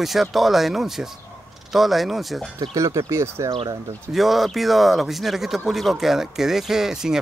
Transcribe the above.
Todas las denuncias, todas las denuncias. ¿Qué es lo que pide usted ahora entonces? Yo pido a la Oficina de Registro Público que deje sin